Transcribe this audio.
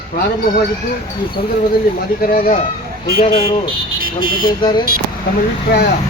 ಪ್ರಾರಂಭವಾಗಿದ್ದು, ಈ ಸಂದರ್ಭದಲ್ಲಿ ಮಾಲೀಕರಾದ ಪೂಜಾರವರು ನಮ್ಮ ಜೊತೆ ಇದ್ದಾರೆ. ತಮ್ಮ ಅಭಿಪ್ರಾಯ.